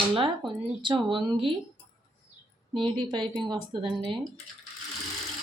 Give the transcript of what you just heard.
వల్ల కొంచెం వంగి నీటి పైపింగ్ వస్తుందండి.